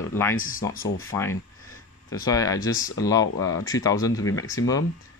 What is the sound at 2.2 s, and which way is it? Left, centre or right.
Speech, centre.